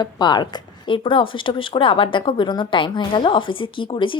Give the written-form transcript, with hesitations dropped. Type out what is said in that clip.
Park. এরপরে office টফিস করে আবার দেখো বেরোনোর টাইম হয়ে গেল। অফিসে কি করেছি।